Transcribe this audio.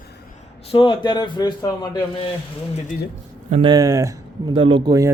સો અત્યારે ફ્રેશ થવા માટે અમે રૂમ લીધી છે અને બધા લોકો અહીંયા.